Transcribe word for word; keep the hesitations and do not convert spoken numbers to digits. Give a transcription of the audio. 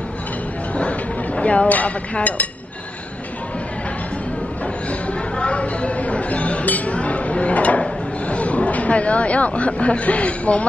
有 avocado。係咯，因為冇乜。